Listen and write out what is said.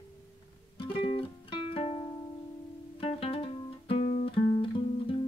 (no speech)